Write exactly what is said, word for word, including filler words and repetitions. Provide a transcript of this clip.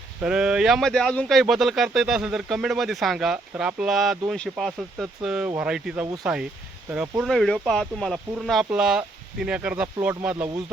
तर यामध्ये अजून काही बदल करता येत असेल तर कमेंटमध्ये सांगा. तर आपला दोनशे पासष्टच व्हरायटीचा ऊस आहे. तर पूर्ण व्हिडिओ पहा, तुम्हाला पूर्ण आपला तीन एकरचा प्लॉटमधला ऊस.